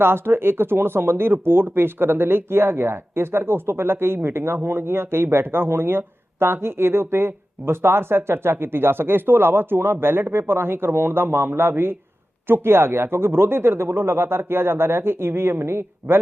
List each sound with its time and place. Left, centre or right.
0.0 s speech: right